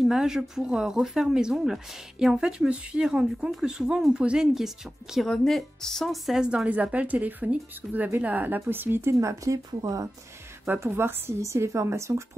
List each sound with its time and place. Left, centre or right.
0.0 s speech: centre
2.7 s speech: right
4.6 s speech: centre
5.2 s speech: centre
6.4 s speech: right
9.2 s speech: right
10.8 s a woman's voice: right
11.4 s a woman's voice: right